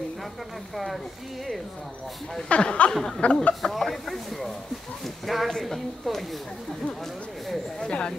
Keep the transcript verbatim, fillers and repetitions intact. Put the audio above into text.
なかなか紙幣さんはないですわ。写真という。あのね。